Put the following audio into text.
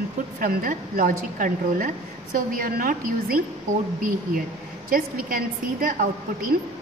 Input from the logic controller. So we are not using port B here. Just we can see the output in